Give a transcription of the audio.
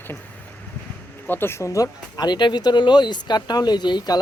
কত সুন্দর। আর এটার ভিতরে হলো স্কার্টটা হলো এই যে এই কালার।